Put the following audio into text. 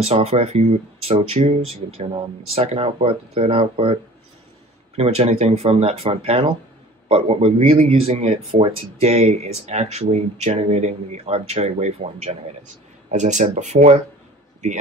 Software if you so choose. You can turn on the second output, the third output, pretty much anything from that front panel. But what we're really using it for today is actually generating the arbitrary waveform generators. As I said before, the